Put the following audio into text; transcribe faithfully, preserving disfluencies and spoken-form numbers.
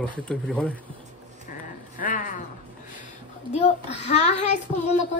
Arrocito y frijoles. Dios, jaja es como una cosa.